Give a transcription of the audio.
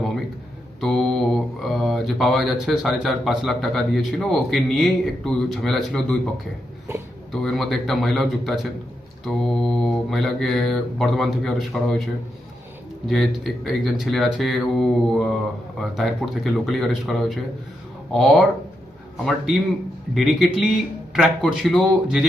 ভৌমিক। তো যে পাওয়া যাচ্ছে 4.5-5 লাখ টাকা দিয়েছিল, ওকে নিয়েই একটু ঝামেলা ছিল দুই পক্ষে। তো এর মধ্যে একটা মহিলাও যুক্ত আছেন। তো মহিলাকে বর্ধমান থেকে অ্যারেস্ট করা হয়েছে। যে একজন ছেলে আছে, ও তাহিরপুর থেকে লোকালি অ্যারেস্ট করা হয়েছে। আর আমার team dedicatedly track করছিল যে যে।